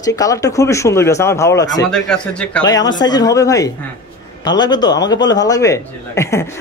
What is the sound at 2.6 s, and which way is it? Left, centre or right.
A man's voice, centre.